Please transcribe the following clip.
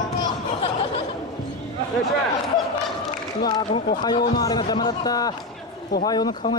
うわー、このおはようのあれが邪魔だった。おはようの顔が。